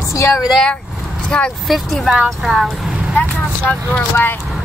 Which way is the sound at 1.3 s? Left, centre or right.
Centre.